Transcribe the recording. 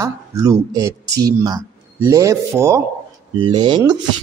Lu etima. Le for length.